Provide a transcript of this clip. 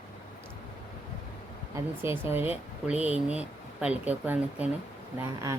അതിനുശേഷം ഒരു കുളി കഴിഞ്ഞ് പള്ളിക്കൊക്കെ വന്നിരിക്കുകയാണ്.